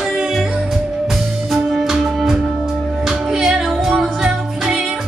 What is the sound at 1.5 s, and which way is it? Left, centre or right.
Music, centre.